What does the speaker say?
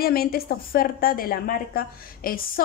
Obviamente esta oferta de la marca.